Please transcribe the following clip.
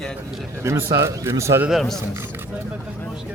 Bir müsaade eder misiniz?